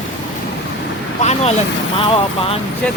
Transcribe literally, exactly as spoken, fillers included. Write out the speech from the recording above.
पानवाल्यांना मावा पान.